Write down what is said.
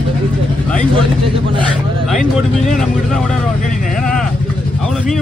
Line போட்டு மீனே நம்மகிட்ட தான் ஓடாடுவாங்க தேடினேன். ஏன்னா அவ்வளோ மீன்.